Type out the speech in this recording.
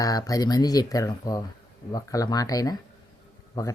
10 మంది చెప్పారనుకో, ఒక్కళ్ళ మాట అయినా.